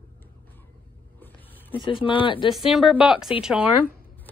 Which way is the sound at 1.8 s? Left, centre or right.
Centre.